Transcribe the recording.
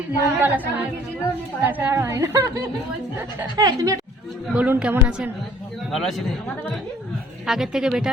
নুনতলা সঙ্গে, তাছাড়া আর হয় না। হ্যাঁ, তুমি বলুন, কেমন আছেন? ভালো আছি। আগের থেকে বেটার?